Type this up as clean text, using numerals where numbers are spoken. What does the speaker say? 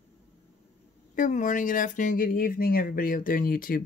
Good morning, good afternoon, good evening, everybody out there in YouTube.